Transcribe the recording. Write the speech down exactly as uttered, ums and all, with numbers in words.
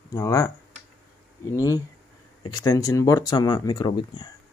Nyala. Ini extension board sama microbitnya.